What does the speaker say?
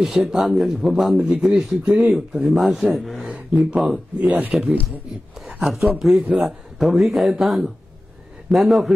Είσαι πάνω γιατί φοβάμαι την κρίση του Κυρίου, το θυμάσαι; Λοιπόν, για σκεφτείτε. Αυτό που ήθελα το βρήκα επάνω. Με ενόχλησε.